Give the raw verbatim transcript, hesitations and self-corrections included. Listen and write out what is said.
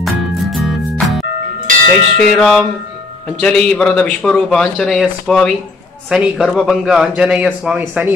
ஜெய் ஸ்ரீராம். அஞ்சலி வரத விஸ்வரூப ஆஞ்சநேய சுவாமி, சனி கர்வபங்க ஆஞ்சநேய சுவாமி, சனி.